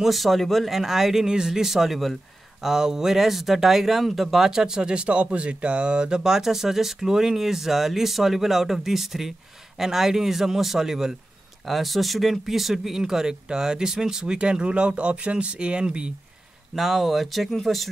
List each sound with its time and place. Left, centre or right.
0.0 s speech: centre; by 16.1 s right
16.7 s speech: centre